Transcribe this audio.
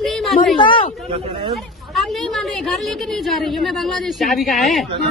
नहीं मान रही, आप नहीं मान रहे, घर लेके नहीं जा रही हूँ मैं बांग्लादेश। चाबी कहाँ है?